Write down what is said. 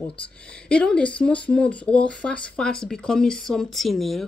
E don dey small small or fast fast becoming something.